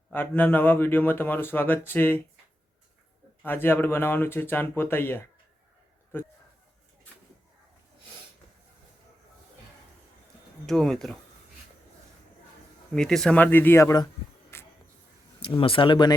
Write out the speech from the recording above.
આજના નવા વિડીયોમાં તમારું સ્વાગત છે. આજે આપણે બનાવવાનું છે ચાંદ પોતૈયા. તો જુઓ મિત્રો, મેથી સમાર દીધી, આપણે મસાલો બનાવી.